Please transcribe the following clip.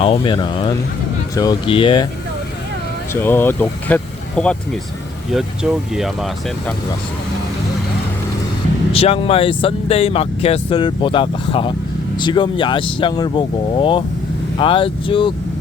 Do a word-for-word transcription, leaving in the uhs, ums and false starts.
나오면은 저기에 저 로켓포 같은 게 있습니다. 이쪽이 아마 센터인 것 같습니다. 치앙마이 Sunday market을 보다가 지금 야시장을 보고 아주.